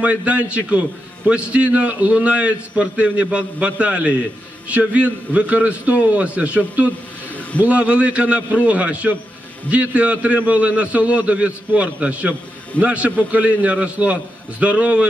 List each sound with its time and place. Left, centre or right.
0.0 s a man's voice: right
7.6 s a man's voice: right